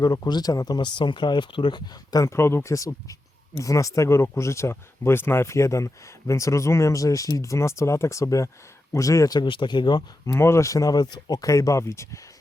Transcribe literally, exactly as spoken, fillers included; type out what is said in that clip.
Roku życia, natomiast są kraje, w których ten produkt jest od dwunastego roku życia, bo jest na F jeden, więc rozumiem, że jeśli dwunastolatek sobie użyje czegoś takiego, może się nawet ok bawić.